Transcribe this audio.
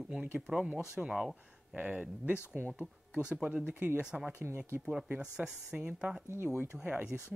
Um link promocional, desconto, que você pode adquirir essa maquininha aqui por apenas R$ 68. Isso.